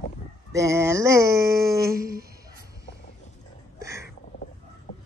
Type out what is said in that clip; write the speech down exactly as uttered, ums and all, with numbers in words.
Bentley.